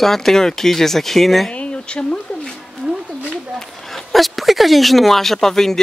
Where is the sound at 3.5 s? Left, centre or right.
Centre.